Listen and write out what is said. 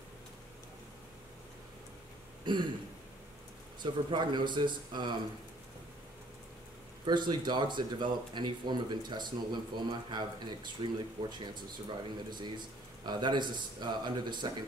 So for prognosis, firstly, dogs that develop any form of intestinal lymphoma have an extremely poor chance of surviving the disease. That is under the second